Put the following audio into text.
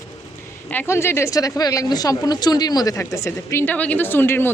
এখন যে ড্রেসটা দেখাবো এগুলো কিন্তু সম্পূর্ণ চুনরির মধ্যে থাকতেছে, যে প্রিন্ট হবে কিন্তু চুনরির মধ্যে।